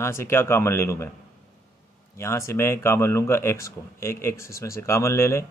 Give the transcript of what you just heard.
यहाँ से क्या कॉमन ले लूँ मैं? यहाँ से मैं कॉमन लूँगा एक्स को, एक एक्स इसमें से कॉमन ले लें।